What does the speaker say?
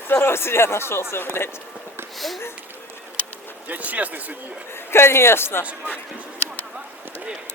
Второй судья нашелся, блядь. Я честный судья. Конечно.